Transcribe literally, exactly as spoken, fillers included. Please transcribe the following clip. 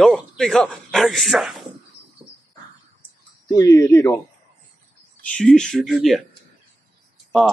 对抗，哎是。注意这种虚实之间啊。